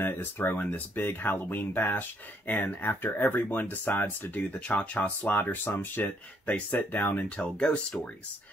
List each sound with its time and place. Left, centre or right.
0.0 s speech: left; by 8.1 s centre